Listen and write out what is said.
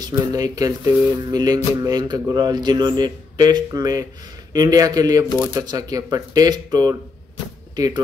इसमें नहीं खेलते हुए मिलेंगे मयंक अग्रवाल, जिन्होंने टेस्ट में इंडिया के लिए बहुत अच्छा किया, पर टेस्ट और टी।